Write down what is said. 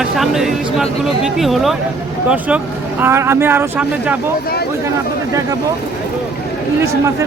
সামনের ইলিশ মাছগুলো বিক্রি হলো দর্শক, আর আমি আরও সামনে যাব, ওইখানে আপনাদের দেখাবো ইলিশ মাছের।